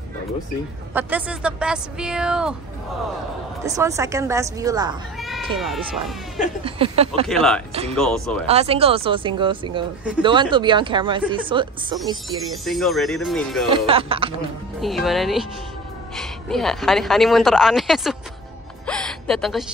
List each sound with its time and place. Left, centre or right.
0.9 s a woman's voice: centre
3.6 s speech: centre
5.6 s a woman's voice: centre
6.6 s speech: centre
7.2 s a woman's voice: centre
8.5 s speech: centre
12.6 s a woman's voice: centre
13.7 s speech: centre
14.8 s a woman's voice: centre
18.9 s gasp: centre